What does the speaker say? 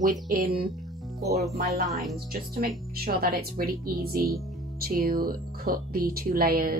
Within all of my lines, just to make sure that it's really easy to cut the two layers.